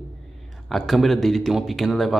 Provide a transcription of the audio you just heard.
A câmera dele tem uma pequena elevação.